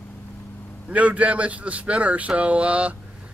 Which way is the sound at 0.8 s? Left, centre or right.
Centre.